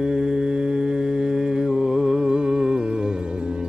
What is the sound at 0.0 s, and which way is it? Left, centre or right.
Mantra, centre.